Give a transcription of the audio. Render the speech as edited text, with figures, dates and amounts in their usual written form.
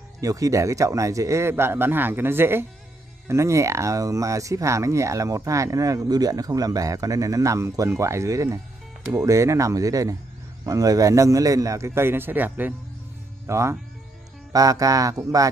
Nhiều khi để cái chậu này dễ bán hàng cho nó dễ, nó nhẹ mà ship hàng nó nhẹ là một hai, nó bưu điện nó không làm bể. Còn đây này nó nằm quần quại dưới đây này, cái bộ đế nó nằm ở dưới đây này, mọi người về nâng nó lên là cái cây nó sẽ đẹp lên. Đó, 3K cũng 3.